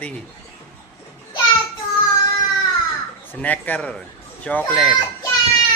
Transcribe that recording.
Snacker chocolate.